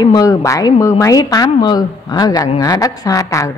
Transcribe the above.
70 mấy 80, ở gần đất xa trời.